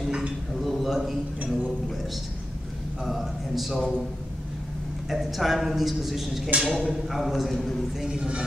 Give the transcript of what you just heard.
A little lucky and a little blessed. And so at the time when these positions came open, I wasn't really thinking about